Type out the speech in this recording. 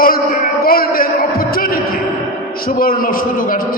Golden opportunity, সুবর্ণ সুযোগ আসছে।